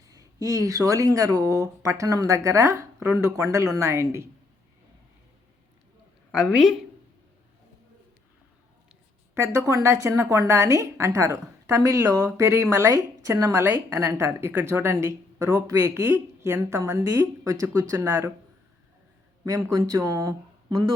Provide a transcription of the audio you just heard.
ఈ షోలింగరు పట్టణం దగ్గర రెండు కొండలు ఉన్నాయండి. అవి పెద్ద కొండ, చిన్న కొండ అని అంటారు. తమిళ్లో పెరియమలై, చిన్నమలై అని అంటారు. ఇక్కడ చూడండి, రోప్వేకి ఎంతమంది వచ్చి కూర్చున్నారు. మేము కొంచెం ముందు.